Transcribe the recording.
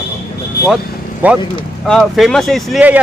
बहुत बहुत फेमस है इसलिए या?